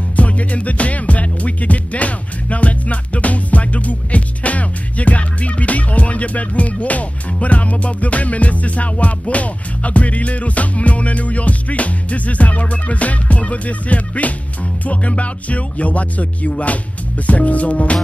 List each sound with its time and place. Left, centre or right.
0.1 s music: left